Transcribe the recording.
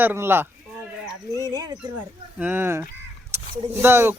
நல்லா. மீனே வித்துருவாரு. இந்த.